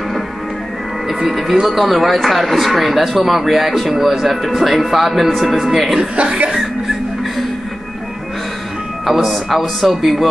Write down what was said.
If you look on the right side of the screen, that's what my reaction was after playing 5 minutes of this game. I was so bewildered.